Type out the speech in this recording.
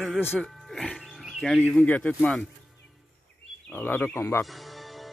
This is, I can't even get it, man. I'll have to come back.